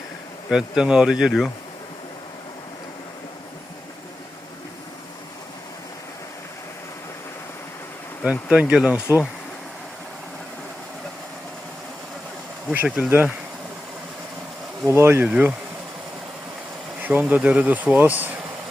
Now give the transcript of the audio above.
Bentten ağrı geliyor. Bentten gelen su bu şekilde oluğa geliyor. Şu anda derede su az.